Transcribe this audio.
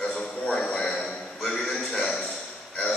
As a foreign land, living in tents, as